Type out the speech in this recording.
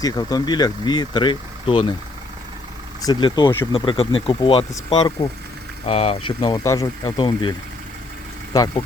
Цих автомобілях 2-3 тони. Це для того, щоб, наприклад, не купувати з парку, а щоб навантажувати автомобіль. Так,